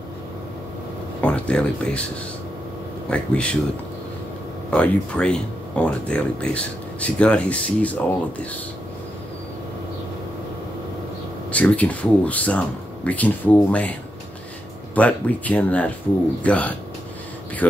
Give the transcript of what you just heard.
on a daily basis like we should? Are you praying on a daily basis? See, God, he sees all of this. See, we can fool some. We can fool man. But we cannot fool God. Because